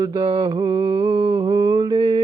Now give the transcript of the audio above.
দাহ হলে।